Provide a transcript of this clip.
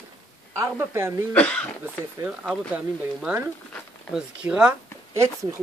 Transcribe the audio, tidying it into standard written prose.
ארבע פעמים בספר, ארבע פעמים ביומן, מזכירה עץ מחוץ.